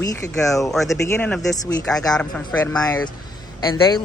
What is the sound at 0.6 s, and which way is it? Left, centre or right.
Speech, centre.